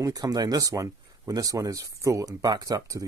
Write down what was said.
Only come down this one when this one is full and backed up to the